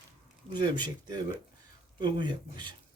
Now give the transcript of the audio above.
Güzel bir şekilde uygun yapmak için.